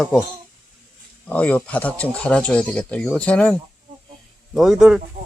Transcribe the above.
하고, 요 바닥 좀 갈아줘야 되겠다. 요새는 너희들.